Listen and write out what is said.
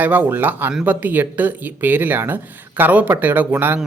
ഉള്ള 58 പേരിലാണ് കറുവപ്പട്ടയുടെ.